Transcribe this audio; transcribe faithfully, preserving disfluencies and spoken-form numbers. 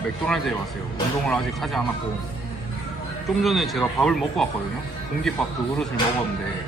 맥도날드에 왔어요. 운동을 아직 하지 않았고 좀 전에 제가 밥을 먹고 왔거든요. 공깃밥 두 그릇을 먹었는데.